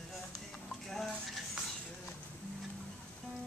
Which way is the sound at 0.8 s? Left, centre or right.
Centre.